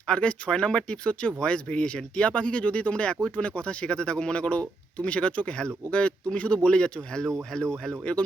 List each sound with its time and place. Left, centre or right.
0.1 s speech: centre